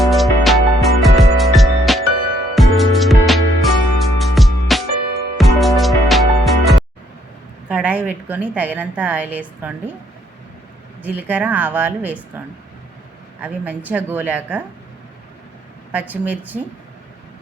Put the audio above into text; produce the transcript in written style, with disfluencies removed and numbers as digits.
కడాయి పెట్టుకొని తగినంత ఆయిల్ వేసుకోండి. జీలకర్ర, ఆవాలు వేసుకోండి. అవి మంచిగా గోలాక పచ్చిమిర్చి.